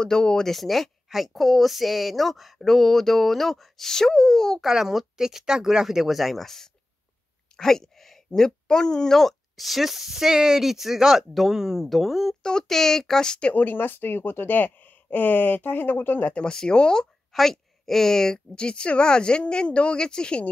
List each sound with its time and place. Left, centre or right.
0.0 s speech: centre
0.6 s speech: centre
4.7 s speech: centre
7.5 s a sound: centre
8.3 s speech: centre
9.6 s speech: centre
13.6 s speech: left
16.4 s a woman's voice: left
17.3 s a woman's voice: centre; by 20.4 s left